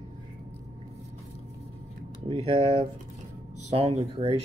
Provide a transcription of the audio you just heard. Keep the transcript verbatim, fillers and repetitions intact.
We have Song of Creation.